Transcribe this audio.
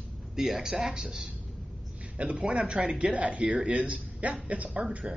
the x-axis. And the point I'm trying to get at here is, yeah, it's arbitrary.